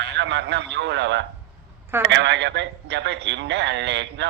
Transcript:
เรามักนำอยู่แล้ววะ ค่ะ แต่ว่าอย่าไปถิ่มได้อันเลขเร